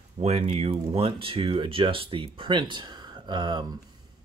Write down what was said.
When you want to adjust the print